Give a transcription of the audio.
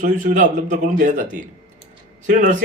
सोयीसुविधा उपलब्ध करून दिल्या जातील. श्री नरसिंह.